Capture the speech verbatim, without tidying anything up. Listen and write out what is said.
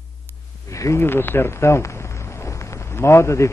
Ginho do Sertão, moda de.